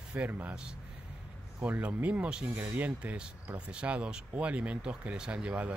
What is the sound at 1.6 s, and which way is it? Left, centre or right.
Speech, right.